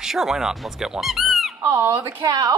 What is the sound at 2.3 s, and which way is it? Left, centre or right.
Speech, right.